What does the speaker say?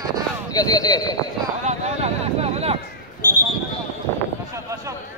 Sige, sige, sige. Relax, relax, relax.